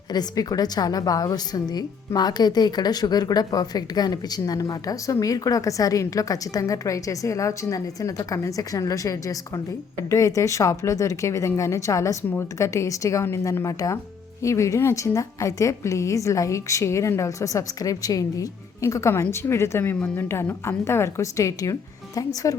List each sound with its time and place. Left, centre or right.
0.1 s a woman's voice: left
19.8 s a woman's voice: left